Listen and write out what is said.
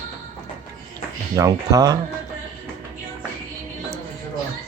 양파.